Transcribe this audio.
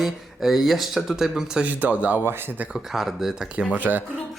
Jeszcze tutaj bym coś dodał, właśnie te kokardy, takie może.